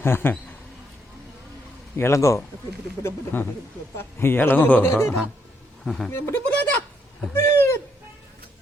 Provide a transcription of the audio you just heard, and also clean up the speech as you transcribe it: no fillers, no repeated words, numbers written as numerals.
Ilango. Ilango.